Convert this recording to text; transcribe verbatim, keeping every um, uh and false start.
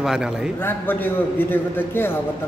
भएन होला है। रात बटेको बितेको त के अब त।